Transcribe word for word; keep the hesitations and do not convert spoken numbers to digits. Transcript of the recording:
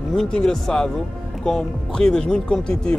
Muito engraçado, com corridas muito competitivas.